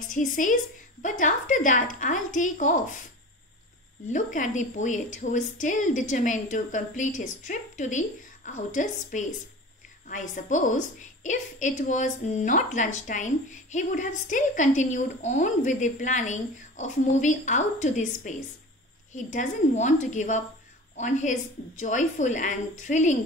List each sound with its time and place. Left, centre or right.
0.0 s a woman's voice: left
4.1 s a woman's voice: left